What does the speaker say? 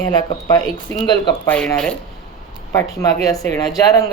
ह्याला कप्पा, एक सिंगल कप्पा येणार आहे, पाठीमागे असं येणार. ज्या रंग.